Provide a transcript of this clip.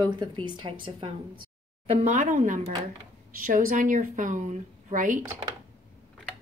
Both of these types of phones. The model number shows on your phone right.